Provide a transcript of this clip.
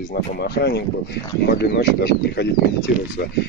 Знакомый охранник был, мы могли ночью даже приходить медитировать сюда.